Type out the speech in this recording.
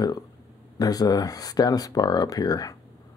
There's a status bar up here.